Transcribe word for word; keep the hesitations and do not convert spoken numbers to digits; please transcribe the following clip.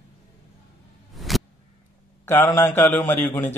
కారణాంకాలు మరియు గుణిజాలు.